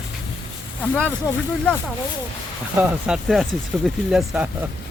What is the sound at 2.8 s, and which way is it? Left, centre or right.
Speech, centre.